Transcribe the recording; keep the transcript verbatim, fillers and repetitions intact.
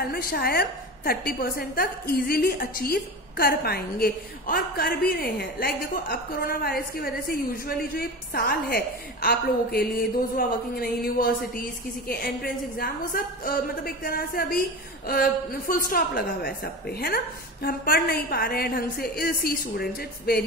में शायद thirty percent तक इजीली अचीव कर पाएंगे और कर भी रहे हैं। लाइक like देखो, अब कोरोना वायरस की वजह से यूजुअली जो ये साल है आप लोगों के लिए, those who are working in universities, किसी के एंट्रेंस एग्जाम, वो सब आ, मतलब एक तरह से अभी फुल स्टॉप लगा हुआ है सब पे, है ना, हम पढ़ नहीं पा रहे हैं ढंग से। See students, it's very